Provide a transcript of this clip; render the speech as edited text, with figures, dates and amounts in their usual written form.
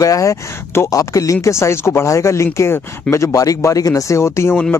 गया है तो आपके लिंग के साइज को बढ़ाएगा, लिंग के में जो बारीक बारीक नसें होती हैं उनमें।